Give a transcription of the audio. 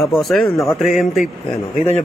Tapos ayun, naka 3M tape. Ayan, oh, kita nyo.